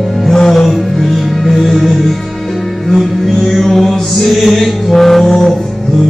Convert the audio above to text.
Help me make the music of the